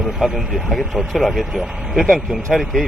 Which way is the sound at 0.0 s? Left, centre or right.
Centre.